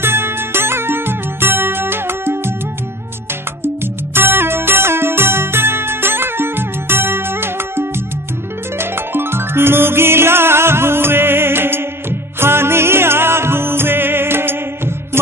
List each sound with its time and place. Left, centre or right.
0.0 s music: right
3.6 s music: right